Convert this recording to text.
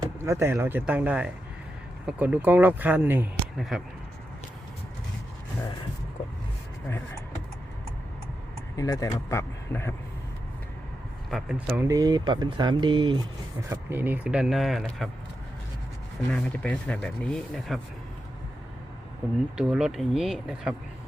แล้วแต่เราจะตั้งได้ เรากดดูกล้องรอบคันนี่นะครับ กด นะฮะ นี่แล้วแต่เราปรับนะครับ ปรับเป็น 2D ปรับเป็น 3D นะครับนี่คือด้านหน้านะครับ ด้านหน้าก็จะเป็นลักษณะแบบนี้นะครับ หมุนตัวรถอย่างนี้นะครับ